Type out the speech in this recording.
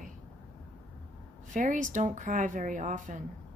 Fairies don't cry very often.